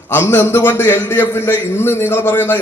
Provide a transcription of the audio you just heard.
അന്ന് എന്തുകൊണ്ട് LDFന്റെ ഇന്ന് നിങ്ങൾ പറയുന്ന